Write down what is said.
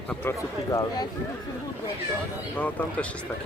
Na placu Pigalle. No tam też jest taki.